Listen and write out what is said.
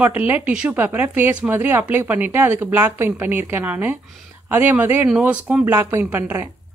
பாட்டிலில் டிஷ்யூ பேப்பரை ஃபேஸ் மாதிரி அப்ளை பண்ணிவிட்டு அதுக்கு பிளாக் பெயிண்ட் பண்ணியிருக்கேன் நான். அதே மாதிரி நோஸ்க்கும் பிளாக் பெயிண்ட் பண்ணுறேன்.